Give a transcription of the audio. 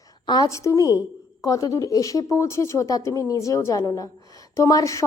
আজ তুমি কতদূর এসে পৌঁছেছ তা তুমি নিজেও জানো না। তোমার।